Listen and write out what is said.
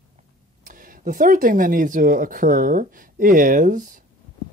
The third thing that needs to occur is